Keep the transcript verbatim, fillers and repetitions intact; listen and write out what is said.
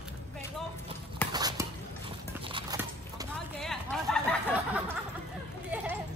Về luôn. Còn nói kìa.